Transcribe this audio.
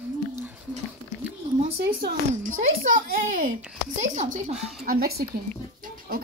Come on, say something. Say something. Say something. Say something. I'm Mexican.